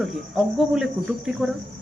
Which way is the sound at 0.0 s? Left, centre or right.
Centre.